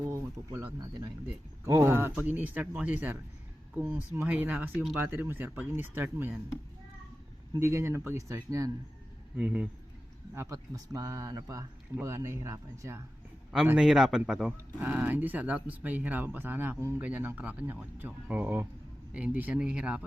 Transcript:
Kung ipupull out natin o hindi. Kung pag ini-start mo kasi sir, kung mahina kasi yung battery mo sir, pag ini-start mo yan, hindi ganyan ang pag-start niyan. Dapat mas ano pa, kumbaga nahihirapan siya. Ah, nahihirapan pa to? Ah, hindi sir, dapat mas mahihirapan pa sana kung ganyan ang crank niya, 8. Oo. Eh, hindi siya nahihirapan.